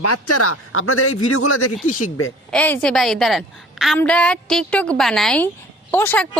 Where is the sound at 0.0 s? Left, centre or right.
Left.